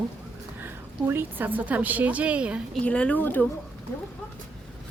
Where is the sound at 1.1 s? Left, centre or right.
Centre.